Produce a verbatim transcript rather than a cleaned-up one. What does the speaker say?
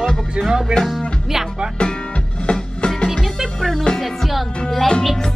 Porque si no, mira. Mira. Papá. Sentimiento y pronunciación. La.